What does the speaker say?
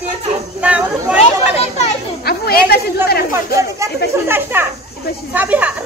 আপু এই পাশে জুতা রাখো, এই পাশে। সাবিহা।